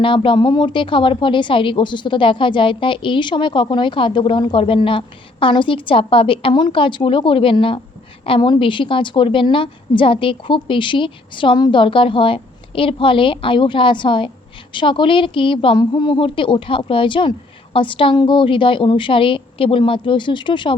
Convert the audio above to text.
না। ব্রহ্ম মুহূর্তে খাওয়ার ফলে শারীরিক অসুস্থতা দেখা যায়, তাই এই সময় কখনোই খাদ্য গ্রহণ করবেন না। মানসিক চাপ পাবে এমন কাজগুলো করবেন না। এমন বেশি কাজ করবেন না যাতে খুব বেশি শ্রম দরকার হয়, এর ফলে আয়ু হ্রাস হয়। সকলের কি ব্রহ্ম মুহূর্তে ওঠা প্রয়োজন? অষ্টাঙ্গ হৃদয় অনুসারে কেবলমাত্র সুষ্ঠু।